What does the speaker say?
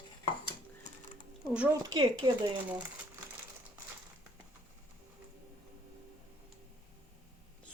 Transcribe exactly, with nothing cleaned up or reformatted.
В жовтки кидаємо.